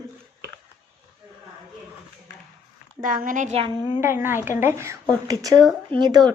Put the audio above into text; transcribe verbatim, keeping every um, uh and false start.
ഇതാ അങ്ങനെ രണ്ടെണ്ണം ആയിട്ടുണ്ട്, ഒട്ടിച്ചു. ഇനി ഇത്.